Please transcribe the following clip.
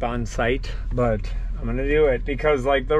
On site, but I'm gonna do it because like the